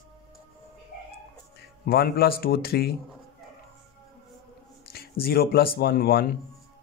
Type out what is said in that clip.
1 plus 2 3, 0 plus 1 1.